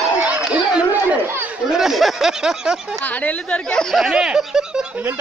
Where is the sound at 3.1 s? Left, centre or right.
Left.